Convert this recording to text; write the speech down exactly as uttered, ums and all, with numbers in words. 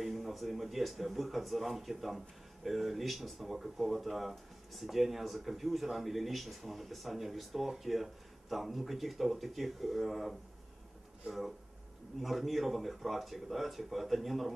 Именно взаимодействия, выход за рамки там э, личностного какого-то сидения за компьютером или личностного написания листовки, там, ну, каких-то вот таких э, э, нормированных практик, да, типа это не нормально.